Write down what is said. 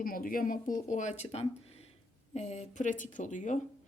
Oluyor ama bu o açıdan pratik oluyor.